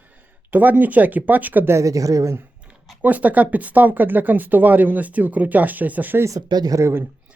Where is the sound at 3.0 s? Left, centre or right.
Right.